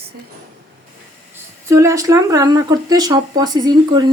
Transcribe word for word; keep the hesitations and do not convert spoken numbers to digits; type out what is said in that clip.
চলে আসলাম রান্না করতে, সব প্রসেসিং করে।